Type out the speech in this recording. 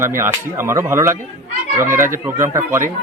আমি আসি, আমারও ভালো লাগে এবং এরা যে প্রোগ্রামটা করে।